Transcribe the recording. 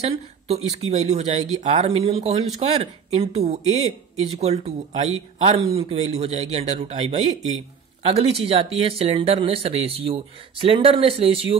तो इसकी वैल्यू हो जाएगी आर मिनिमम का whole square into A is equal to I, R minimum की वैल्यू हो जाएगी under root I by A। अगली चीज आती है slenderness ratio. Slenderness ratio.